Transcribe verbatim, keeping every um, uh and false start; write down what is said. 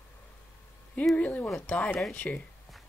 You really want to die, don't you?